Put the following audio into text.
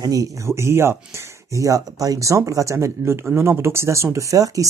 يعني هي par exemple غتعمل le nombre d'oxydation de fer.